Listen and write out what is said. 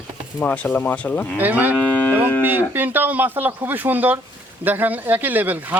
মাশাআল্লাহ মাশাআল্লাহ। এই এবং পিনটাও মাশাআল্লাহ খুবই সুন্দর, দেখেন একই লেভেল।